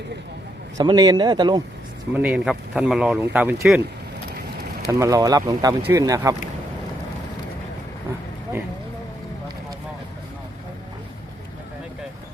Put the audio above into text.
สมณเณรเด้อตะลุงสมณเณรครับท่านมารอหลวงตาบุญชื่น ท่านมารอรับหลวงตาบุญชื่นนะครับ อ่ะนี่